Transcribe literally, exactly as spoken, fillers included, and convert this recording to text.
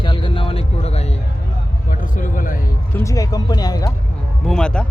शालगन नावाने एक प्रोडक्ट आहे, वॉटर सोल्युबल आहे. तुमची काही कंपनी आहे का? हां. भूमाता.